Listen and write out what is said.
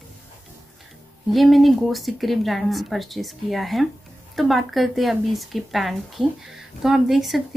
ये मैंने गो सिकरी ब्रांड से परचेज़ किया है। तो बात करते हैं अभी इसके पैंट की। तो आप देख सकते